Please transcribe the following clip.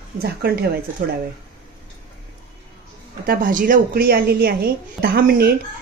झाकण ठेवायचं थोडा वेळ. आता भाजीला उकळी आलेली आहे. 10 मिनिट.